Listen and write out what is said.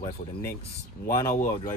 For the next 1 hour of driving.